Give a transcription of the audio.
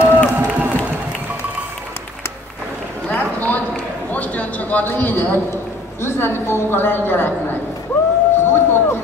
Mert hogy most jön csak a lényeg, üzenni fogunk a lengyeleknek. És az úgy fog.